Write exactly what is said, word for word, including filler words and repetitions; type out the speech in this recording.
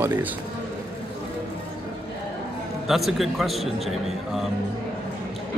That's a good question, Jamie. Um,